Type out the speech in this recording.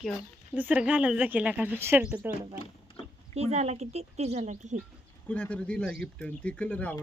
किंवा दुसरं घालायला जा केला का शर्ट थोडंफार. ही झाला की ती, ती झाला की ही. कुणातरी दिला गिफ्ट आणि ती कलर आवड.